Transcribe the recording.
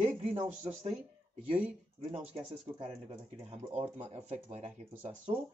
यही green house जस्तै यही ग्रिन हाउस ग्यासेसको कारणले गर्दाखेरि हाम्रो अर्थमा एफेक्ट भइराखेको छ। सो।